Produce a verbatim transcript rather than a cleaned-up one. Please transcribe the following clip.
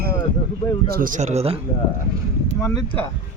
చూశారు కదా.